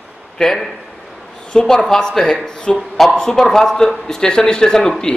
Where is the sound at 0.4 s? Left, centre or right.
Centre.